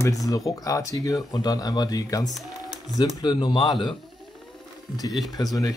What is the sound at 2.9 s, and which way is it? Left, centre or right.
Speech, left.